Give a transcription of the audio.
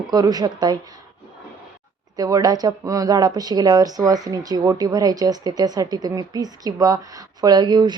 करू शकताय. ते वडाच्या झाडापाशी गेल्यावर सुवासिनीची ओटी भरायची असते, त्यासाठी तुम्ही पीस किंवा फळं घेऊ.